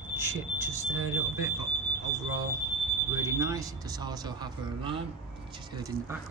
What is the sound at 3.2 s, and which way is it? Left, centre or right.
Speech, centre.